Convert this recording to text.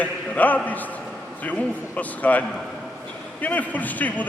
Радість тріумфу пасхального. І ми в Польщі будемо.